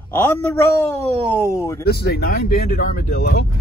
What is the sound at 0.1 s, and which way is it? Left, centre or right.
Speech, centre.